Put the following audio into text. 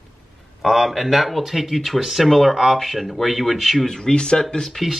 And that will take you to a similar option where you would choose reset this PC.